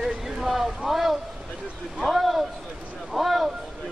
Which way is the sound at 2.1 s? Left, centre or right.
Centre.